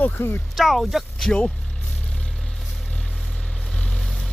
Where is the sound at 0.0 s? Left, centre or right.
Left.